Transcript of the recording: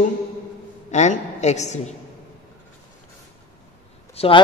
and x3. So I